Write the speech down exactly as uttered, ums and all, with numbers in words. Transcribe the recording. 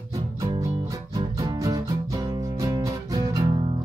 (no speech)